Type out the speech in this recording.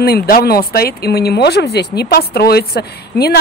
Давно стоит, и мы не можем здесь ни построиться, ни.